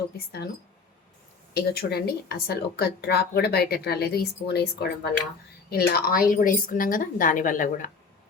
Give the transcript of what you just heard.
చూపిస్తాను. ఇక చూడండి, అసలు ఒక్క డ్రాప్ కూడా బయటకు రాలేదు ఈ స్పూన్ వేసుకోవడం వల్ల. ఇలా ఆయిల్ కూడా వేసుకున్నాం కదా, దానివల్ల కూడా.